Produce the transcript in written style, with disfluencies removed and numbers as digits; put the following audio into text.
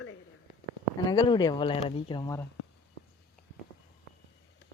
અને ગલુડિયા બોલે હેરા દીકરા મારા.